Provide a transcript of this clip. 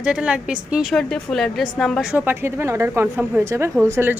যেটা লাগবে স্ক্রিনশট দিয়ে full address number সহ পাঠিয়ে দেবেন, অর্ডার কনফার্ম হয়ে যাবে। হোলসেলের।